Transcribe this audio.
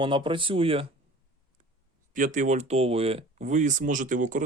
Вона працює 5 вольтової, ви зможете використовувати.